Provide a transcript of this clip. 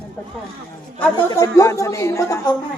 เอา ตอนนี้จะเป็นการแสดงนะคะ ต้องเอามา